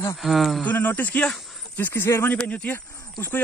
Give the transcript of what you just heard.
हाँ। तूने नोटिस किया जिसकी शेरवानी पहनी होती है उसको।